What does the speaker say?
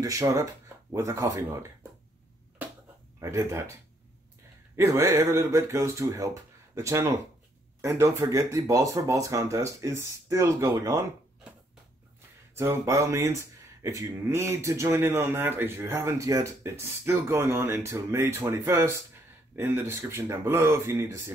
To shut up with a coffee mug. I did that. Either way, every little bit goes to help the channel. And don't forget, the Balls for Balls contest is still going on. So, by all means, if you need to join in on that, if you haven't yet, it's still going on until May 21st. In the description down below, if you need to see